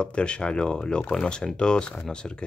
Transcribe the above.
Ya lo conocen todos, a no ser que